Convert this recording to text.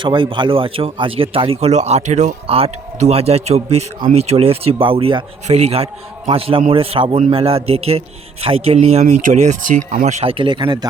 সবাই ভালো আছো। আজকের তারিখ হলো 18/8/2024। আমি চলে এসেছি বাউরিয়া ফেরিঘাট পাঁচলা মোড়ে শ্রাবণ মেলা দেখে সাইকেল নিয়ে আমি চলে এসেছি। আমার সাইকেল এখানে।